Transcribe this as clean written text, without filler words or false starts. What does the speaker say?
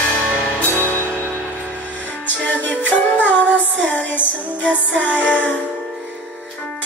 저 깊은 바닷속에 숨겼어요.